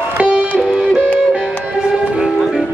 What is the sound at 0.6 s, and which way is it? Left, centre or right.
Music, centre.